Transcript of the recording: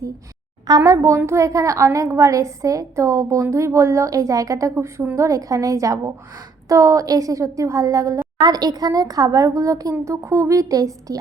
আমার বন্ধু এখানে অনেকবার এসছে, তো বন্ধুই বলল এই জায়গাটা খুব সুন্দর, এখানেই যাব। তো এসে সত্যি ভালো লাগলো। আর এখানের খাবারগুলো কিন্তু খুবই টেস্টি।